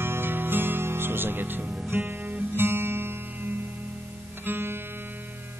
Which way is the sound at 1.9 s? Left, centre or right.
Right.